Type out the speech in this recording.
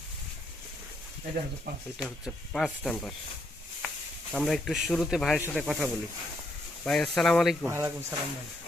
এটা হচ্ছে 5। এটা হচ্ছে 5 নাম্বার। আমরা একটু শুরুতে ভাইয়ের সাথে কথা বলি। ভাই, আসসালামু আলাইকুম। ওয়ালাইকুম সালাম ভাই।